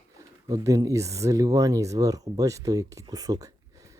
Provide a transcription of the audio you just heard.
Один із заливань зверху, бачите, який кусок.